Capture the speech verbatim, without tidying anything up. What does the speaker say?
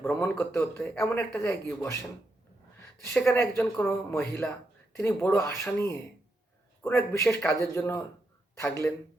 ভ্রমণ করতে করতে এমন একটা জায়গায় গিয়ে বসেন। তো সেখানে একজন কোনো মহিলা, তিনি বড় আশা নিয়ে কোনো এক বিশেষ কাজের জন্য থাকলেন।